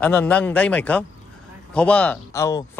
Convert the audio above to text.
อันนั้นนั่งได้ไหมครับ เพราะว่าเอา